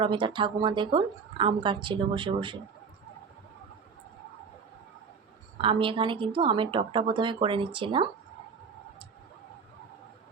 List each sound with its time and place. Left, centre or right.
0.0 s a woman's voice: centre
5.5 s a woman's voice: right